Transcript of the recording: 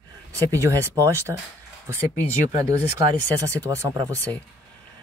Você pediu resposta, você pediu para Deus esclarecer essa situação para você.